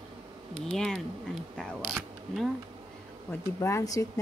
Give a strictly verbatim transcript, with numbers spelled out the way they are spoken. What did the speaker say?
Yan ang tawag, no? O, diba? Ang sweet.